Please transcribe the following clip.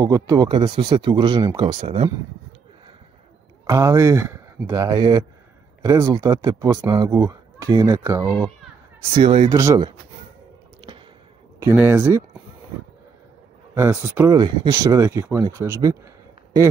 Pogotovo kada se osete ugroženim kao sada, ali daje rezultate po snagu Kine kao sile i države. Kinezi su sproveli više velikih vojnih vežbi i